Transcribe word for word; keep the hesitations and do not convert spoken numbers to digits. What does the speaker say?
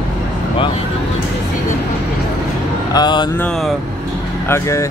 Wow. I don't want to see the Oh no. Okay.